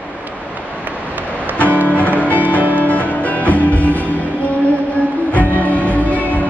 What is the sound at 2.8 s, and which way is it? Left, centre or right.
Music, left.